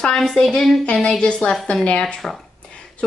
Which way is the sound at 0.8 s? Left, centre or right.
Centre.